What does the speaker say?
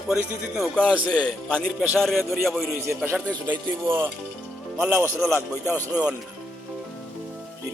পরিস্থিতিতে নৌকা আছে, পানির প্রেসারে দরিয়া বই রয়েছে, প্রেসার থেকে ছুটাইতে হইব, পাল্লা অস্ত্র লাগবো, এটা অস্ত্র অন।